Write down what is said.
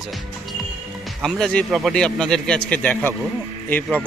আমরা যে প্রপার্টি আপনাদেরকে আজকে দেখাবো, এই প্রপার্টি।